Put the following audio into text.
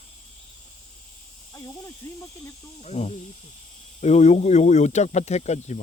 아, 요거는 주인 먹게 냅둬. 어. 요 짝밭에까지.